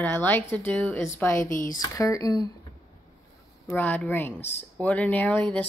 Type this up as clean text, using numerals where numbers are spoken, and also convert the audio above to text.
What I like to do is buy these curtain rod rings. Ordinarily, this